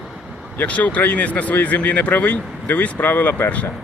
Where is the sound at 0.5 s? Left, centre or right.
Left.